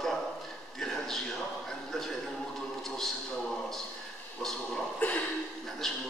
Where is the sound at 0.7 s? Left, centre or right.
Centre.